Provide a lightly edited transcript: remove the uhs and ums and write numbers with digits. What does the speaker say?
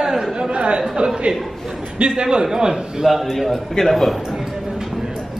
Alright, okay. This table, come on. Gelak je you all. Okay, tak apa.